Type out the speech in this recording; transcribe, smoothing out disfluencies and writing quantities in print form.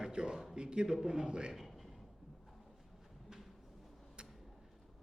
Багатьох, які допомогли.